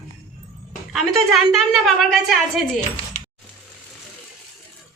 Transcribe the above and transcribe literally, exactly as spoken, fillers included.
আমি তো জানতাম না বাবার কাছে আছে যে।